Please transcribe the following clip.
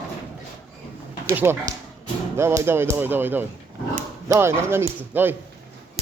Пішла. Давай, давай, давай, давай, давай. Давай, на місце, давай.